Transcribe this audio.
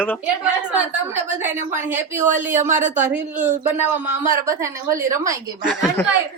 એડવાન્સમાં તમને બધાને પણ હેપી હોલી. અમારે તો રીલ બનાવવામાં અમારે બધાને હોલી રમાઈ ગઈ. અને તોય.